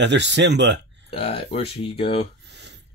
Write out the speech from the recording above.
Another Simba. Alright, where should he go?